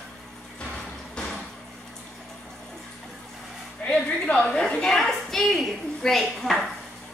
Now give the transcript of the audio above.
Hey, drink it all. That's nasty. Great. Huh?